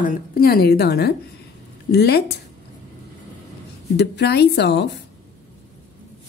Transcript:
അപ്പം ഞാൻ എഴുതാണ്, let the price of